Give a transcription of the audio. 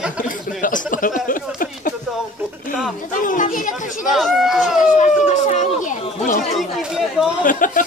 To tak chyba wiem, jak to się nazywa. To się nazywa chyba Sarangier.